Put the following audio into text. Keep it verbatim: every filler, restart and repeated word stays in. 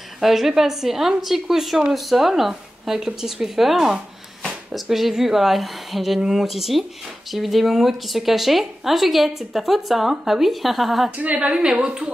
Euh, je vais passer un petit coup sur le sol avec le petit Swiffer. Parce que j'ai vu, voilà, j'ai une moumoute ici. J'ai vu des moumoutes qui se cachaient. Hein, Juguette, c'est de ta faute ça, hein? Ah oui. Si vous n'avez pas vu mes retours